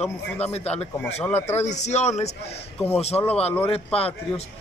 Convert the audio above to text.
Fundamentales, como son las tradiciones, como son los valores patrios.